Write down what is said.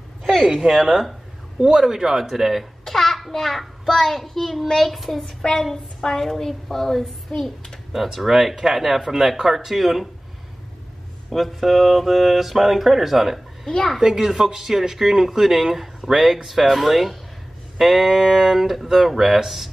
Hey, Hannah, what are we drawing today? Catnap, but he makes his friends finally fall asleep. That's right, Catnap from that cartoon with the smiling critters on it. Yeah. Thank you to the folks you see on the screen, including Reg's family and the rest.